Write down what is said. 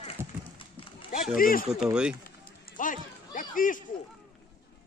Ще один кутовий. Мальчик, как фишку.